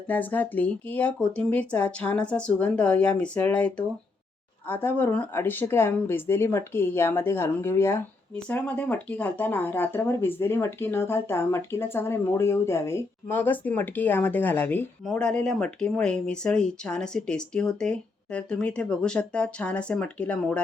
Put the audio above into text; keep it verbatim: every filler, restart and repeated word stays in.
परतण्यास घातली की या कोथिंबीरचा छान असा सुगंध या मिसळला येतो. आता वरून अडीचशे ग्रॅम भिजलेली मटकी यामध्ये घालून घेऊया. मिसळमध्ये मटकी घालताना रात्रभर भिजलेली मटकी न घालता मटकीला चांगले मोड येऊ द्यावे, मगच ती मटकी यामध्ये घालावी. मोड आलेल्या मटकीमुळे मिसळ ही छान अशी टेस्टी होते. तर तुम्ही इथे बघू शकता, छान असे मटकीला मोड.